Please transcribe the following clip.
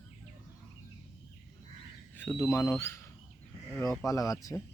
শুধু মানুষ রোপা লাগাচ্ছে।